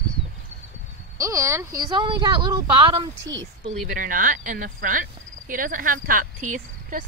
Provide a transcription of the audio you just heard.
And he's only got little bottom teeth, believe it or not, in the front. He doesn't have top teeth, just